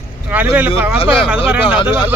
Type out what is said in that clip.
ആലുവയല്ല, അത് പറയണ്ട, അത് പറയണ്ട, അത്.